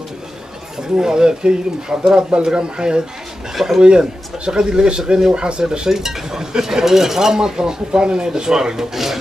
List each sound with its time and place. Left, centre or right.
0.9 s stir: right
2.5 s speech: right
3.5 s speech: centre
4.0 s stir: right
5.3 s speech: right
5.6 s stir: right
8.9 s speech: centre